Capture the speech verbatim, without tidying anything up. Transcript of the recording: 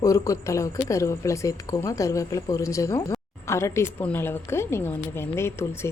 ஒரு கொத்தளவுக்கு கருவேப்பிலை சேர்த்துக்கோங்க. கருவேப்பிலை பொரிஞ்சதும் அரை டீஸ்பூன் அளவுக்கு நீங்கள் வந்து வெந்தயத்தூள் சேர்த்து.